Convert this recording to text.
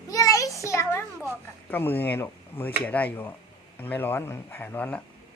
มีอะไรเขียวไหมผมบอกอะ ก็มือไงลูกมือเขี่ยได้อยู่ มันไม่ร้อนมันหายร้อนละ